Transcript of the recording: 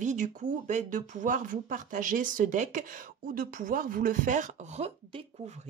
Du coup, de pouvoir vous partager ce deck ou de pouvoir vous le faire redécouvrir.